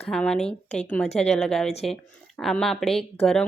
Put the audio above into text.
ખાવાની કંઈક મજા જ અલગ આવે છે. આમાં આપણે ગરમ.